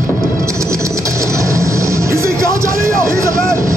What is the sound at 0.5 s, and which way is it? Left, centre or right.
Vehicle, right.